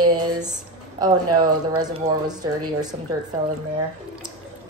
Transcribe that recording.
Is, oh no, the reservoir was dirty or some dirt fell in there.